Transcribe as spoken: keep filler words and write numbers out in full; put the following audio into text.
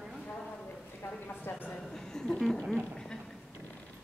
I gotta get my steps in.